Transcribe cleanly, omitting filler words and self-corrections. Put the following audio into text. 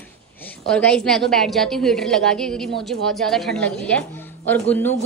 और गाइस मैं तो बैठ जाती हूँ हीटर लगा के, क्योंकि मुझे बहुत ज़्यादा ठंड लग रही है। और गुन्नू।